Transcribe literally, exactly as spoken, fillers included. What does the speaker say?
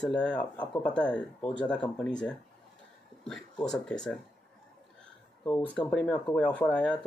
है, आप, आपको पता है बहुत ज़्यादा कंपनीज़ है, वो सब कैसा है। तो उस कंपनी में आपको कोई ऑफ़र आया। तो।